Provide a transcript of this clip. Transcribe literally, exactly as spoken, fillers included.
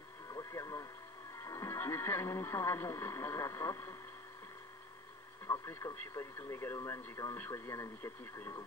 Grossièrement. Je vais faire une émission radio. La pop. En plus, comme je suis pas du tout mégalomane, j'ai quand même choisi un indicatif que j'ai compris.